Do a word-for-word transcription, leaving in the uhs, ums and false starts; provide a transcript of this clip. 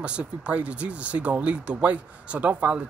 If you pray to Jesus, he gonna lead the way. So don't follow.